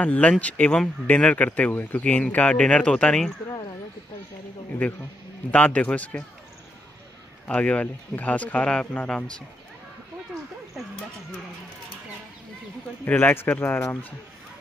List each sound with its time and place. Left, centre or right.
0.0 s speech: centre
5.5 s speech: centre
7.4 s speech: centre
13.0 s speech: left